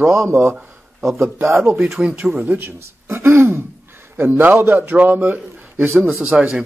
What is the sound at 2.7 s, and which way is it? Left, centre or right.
Speech, right.